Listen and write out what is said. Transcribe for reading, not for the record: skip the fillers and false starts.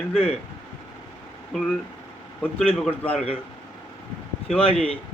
என்று ஒத்துழைப்பு கொடுத்தார்கள். சிவாஜி.